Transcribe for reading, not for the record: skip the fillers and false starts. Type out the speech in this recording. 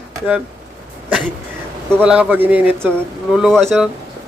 Yan. Ito pala kapag ininit, so luluwa siya.